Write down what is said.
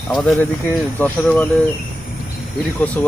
আমাদের এদিকে যশোরে বলে ইরি কচু।